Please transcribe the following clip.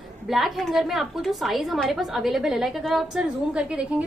Black hanger में आपको जो साइज हमारे पास अवेलेबल है, लाइक अगर आप सर जूम करके देखेंगे।